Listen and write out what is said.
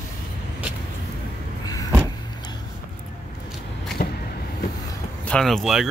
Ton of leg